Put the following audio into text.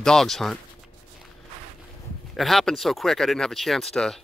Dogs hunt. It happened so quick I didn't have a chance to